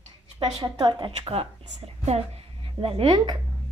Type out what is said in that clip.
És persze a tortácska szerepel velünk.